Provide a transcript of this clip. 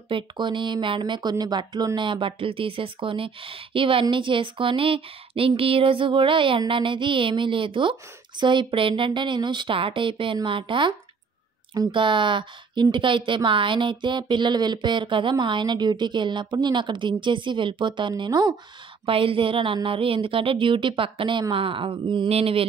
పెట్టుకొని మేడమే కొన్ని బట్టలు ఉన్నాయి, ఆ బట్టలు తీసేసుకొని ఇవన్నీ చేసుకొని ఇంక ఈరోజు కూడా ఎండ అనేది ఏమీ లేదు. సో ఇప్పుడు ఏంటంటే నేను స్టార్ట్ అయిపోయాను అనమాట. ఇంకా ఇంటికైతే మా ఆయన అయితే పిల్లలు వెళ్ళిపోయారు కదా, మా ఆయన డ్యూటీకి వెళ్ళినప్పుడు నేను అక్కడ దించేసి వెళ్ళిపోతాను, నేను బయలుదేరు అని అన్నారు. ఎందుకంటే డ్యూటీ పక్కనే నేను.